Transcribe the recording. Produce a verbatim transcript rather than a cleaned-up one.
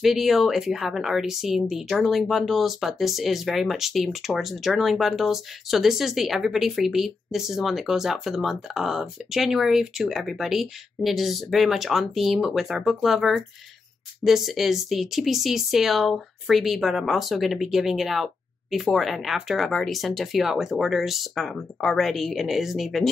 video if you haven't already seen the journaling bundles, but this is very much themed towards the journaling bundles. So this is the Everybody freebie. This is the one that goes out for the month of January to everybody, and it is very much on theme with our Booklover. This is the T P C sale freebie, but I'm also gonna be giving it out before and after. I've already sent a few out with orders um, already, and it isn't even